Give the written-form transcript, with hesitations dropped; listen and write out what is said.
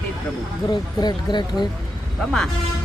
Prabhu. Great, great, great, great. ಬಾಮ್ಮ.